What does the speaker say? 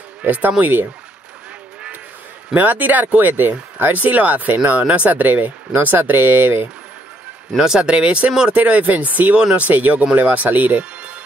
Está muy bien. Me va a tirar cohete. A ver si lo hace. No, no se atreve. No se atreve. No se atreve. Ese mortero defensivo no sé yo cómo le va a salir, ¿eh?